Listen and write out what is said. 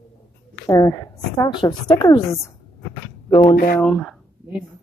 Their stash of stickers is going down. Yeah.